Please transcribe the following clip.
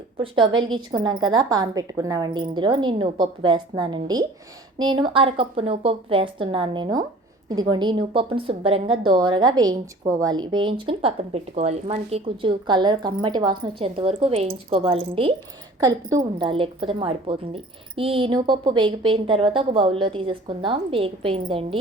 ఇప్పుడు స్టవ్ వెలిగించుకున్నాం కదా, పాన్ పెట్టుకున్నామండి. ఇందులో నేను నువ్వుపప్పు వేస్తున్నానండి. నేను అరకప్పు నువ్వుపప్పు వేస్తున్నాను నేను. ఇదిగోండి, ఈ నువ్వుపప్పును శుభ్రంగా దోరగా వేయించుకోవాలి. వేయించుకుని పక్కన పెట్టుకోవాలి. మనకి కొంచెం కలర్ కమ్మటి వాసన వచ్చేంత వరకు వేయించుకోవాలండి. కలుపుతూ ఉండాలి, లేకపోతే మాడిపోతుంది. ఈ నువ్వుపప్పు వేగిపోయిన తర్వాత ఒక బౌల్లో తీసేసుకుందాం. వేగిపోయిందండి.